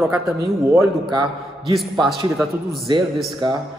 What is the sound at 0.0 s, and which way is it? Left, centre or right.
A man's voice, centre.